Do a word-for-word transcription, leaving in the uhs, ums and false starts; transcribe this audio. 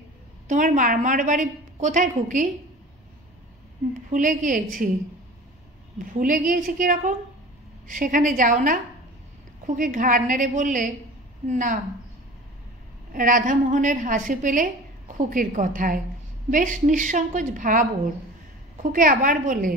তোমার মামার বাড়ি কোথায় খুকি? ভুলে গিয়েছি। ভুলে গিয়েছি কীরকম? সেখানে যাও না? খুকি ঘাড় নেড়ে বললে, না। রাধামোহনের হাসি পেলে খুকির কথায়, বেশ নিঃসংকোচ ভাব ওর। খুকি আবার বললে,